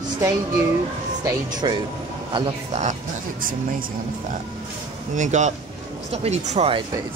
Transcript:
Stay you, stay true. I love that. That looks amazing. I love that. And then got, it's not really pride, but it's